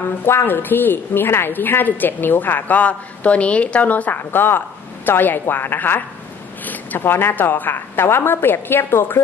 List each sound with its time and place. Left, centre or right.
0.5 s a woman's voice: left